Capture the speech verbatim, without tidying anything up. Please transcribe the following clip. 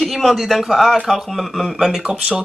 Iemand die denkt van, ah, ik hou gewoon mijn, mijn make-up zo.